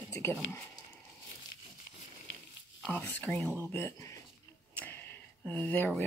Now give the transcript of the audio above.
To get them off screen a little bit. There we